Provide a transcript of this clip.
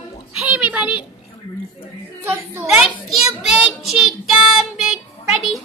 Hey everybody. Thank you, Big Chica and Big Freddy.